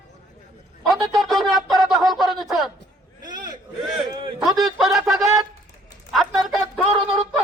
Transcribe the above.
অনেকের জমি আপনারা দখল করে নিচ্ছেন। যদি করে থাকেন, আপনাদেরকে জোর অনুরোধ।